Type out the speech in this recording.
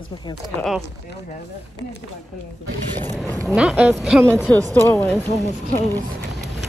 Uh-oh. Not us coming to a store when it's almost closed.